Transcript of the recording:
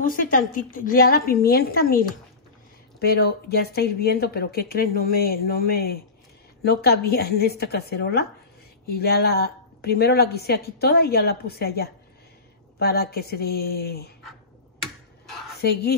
Puse tantito, ya la pimienta, miren. Pero ya está hirviendo, pero ¿qué creen? No cabía en esta cacerola. Y ya primero la guisé aquí toda y ya la puse allá. Para que se seguí.